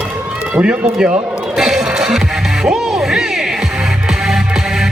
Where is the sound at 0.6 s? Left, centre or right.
Centre.